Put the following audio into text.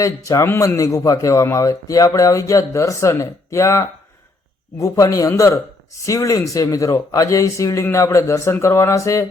જામવંતની ગુફા કહેવામાં આવે. ત્યાં આપણે આવી ગયા દર્શને. ત્યાં ગુફાની અંદર શિવલિંગ છે મિત્રો. આજે એ શિવલિંગને આપણે દર્શન કરવાના છે.